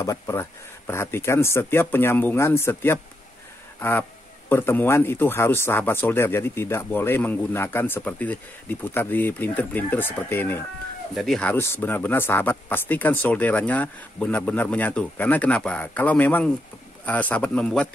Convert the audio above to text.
Sahabat perhatikan setiap penyambungan, setiap pertemuan itu harus sahabat solder. Jadi tidak boleh menggunakan seperti diputar di pelintir-pelintir seperti ini. Jadi harus benar-benar sahabat pastikan solderannya benar-benar menyatu. Karena kenapa? Kalau memang sahabat membuat